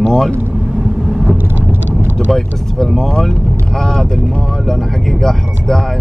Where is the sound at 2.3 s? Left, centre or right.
Centre.